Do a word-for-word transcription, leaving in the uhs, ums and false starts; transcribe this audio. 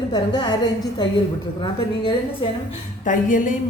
பாருங்க, அரை இன்ச்சு தையல் விட்டுருக்குறேன். அப்போ நீங்கள் என்ன செய்யணும், தையலையும்.